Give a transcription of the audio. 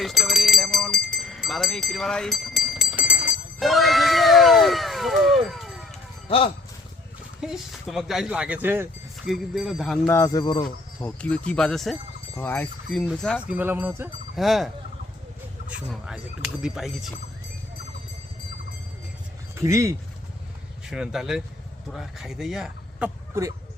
Strawberry, lemon, বাদামি, ক্ষীরমালাই। হ্যাঁ। ইস, তোমাকে যাই লাগেছে। আজকে কিন্তু একটা ধান্দা আছে বড়। ও, কি কি বাজাছে? আইসক্রিম বেচা। আইসক্রিম মেলা মনে হচ্ছে। হ্যাঁ। শোনো, আজ একটু বুদ্ধি পাই গেছি। ফ্রি। শুনেন তাহলে, তোরা খাই দাইয়া টপ করে।